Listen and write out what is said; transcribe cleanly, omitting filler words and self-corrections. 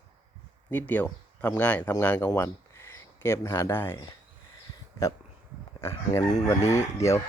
นิดเดียวทำง่ายทำงานกลางวัน แก้ปัญหาได้ ครับ อ่ะงั้นวันนี้เดี๋ยว